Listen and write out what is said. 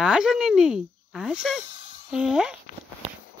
Acha, neném? Acha? É?